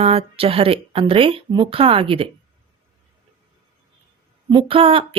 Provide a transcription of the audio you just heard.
ಚಹರೆ ಅಂದರೆ ಮುಖ ಆಗಿದೆ. ಮುಖ.